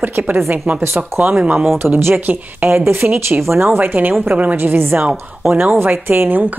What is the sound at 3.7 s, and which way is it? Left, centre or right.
Speech, right.